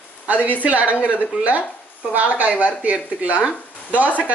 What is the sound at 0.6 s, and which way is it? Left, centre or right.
Speech, right.